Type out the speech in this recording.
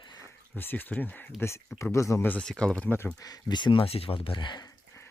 З усіх сторін десь приблизно ми засікали ватметрів 18 Вт бере.